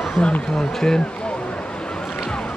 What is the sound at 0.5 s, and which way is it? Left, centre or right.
Speech, centre.